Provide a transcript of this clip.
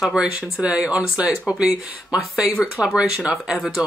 Collaboration today. Honestly, it's probably my favourite collaboration I've ever done.